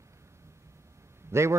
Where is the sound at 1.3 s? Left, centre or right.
Right.